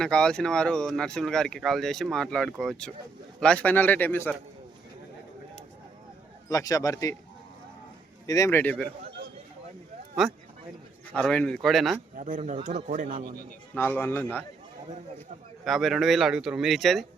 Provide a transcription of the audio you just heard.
కావాల్సిన వారు నరసింహ గారికి కాల్ చేసి మాట్లాడుకోవచ్చు. Last final rate ఏమి సార్? 1,00,000 భర్తీ. ఇదేం రేట్ చెప్పారు? 68. కోడేనా? 52 అడుగుతున్నారు, కోడే 400. 400 ఉందా? 52,000 అడుగుతారు. మీరు ఇచ్చేది?